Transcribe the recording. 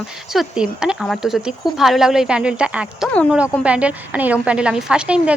সত্যি মানে আমার তো সত্যি খুব ভালো লাগলো এই প্যান্ডেলটা, একদম অন্যরকম প্যান্ডেল, মানে এরকম প্যান্ডেল আমি ফার্স্ট টাইম।